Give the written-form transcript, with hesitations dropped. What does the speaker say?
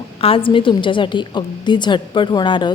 आज मी तुमच्यासाठी अगदी झटपट होणारं.